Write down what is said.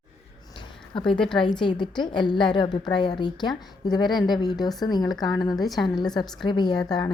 അപ്പോൾ ഇത് ട്രൈ ചെയ്തിട്ട് എല്ലാവരും അഭിപ്രായം അറിയിക്കുക. ഇതുവരെ എന്റെ വീഡിയോസ് നിങ്ങൾ കാണുന്നത് ചാനൽ സബ്സ്ക്രൈബ് ചെയ്യാത്തതാണ്.